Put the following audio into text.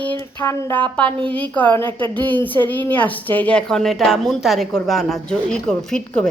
ঠান্ডা পানির ই করেন একটা ড্রিঙ্কসের ই নিয়ে আসছে, এই যে এখন এটা মুনতারে করবে, আনা ই করবে, ফিট করবে।